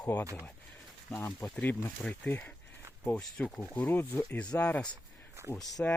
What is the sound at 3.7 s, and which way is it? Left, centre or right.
Speech, left.